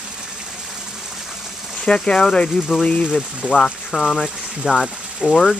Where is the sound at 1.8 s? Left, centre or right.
Centre.